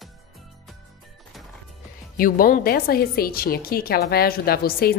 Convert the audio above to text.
E o bom dessa receitinha aqui é que ela vai ajudar vocês